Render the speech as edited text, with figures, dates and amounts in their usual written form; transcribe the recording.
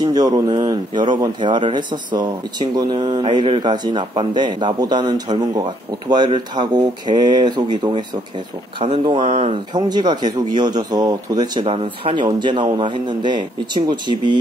메신저로는 여러 번 대화를 했었어. 이 친구는 아이를 가진 아빠인데 나보다는 젊은 것 같아. 오토바이를 타고 계속 이동했어. 계속. 가는 동안 평지가 계속 이어져서 도대체 나는 산이 언제 나오나 했는데 이 친구 집이